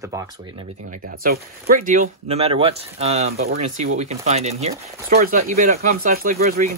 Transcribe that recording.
The box weight and everything like that. So great deal, no matter what. But we're going to see what we can find in here. stores.ebay.com/legorose, where you can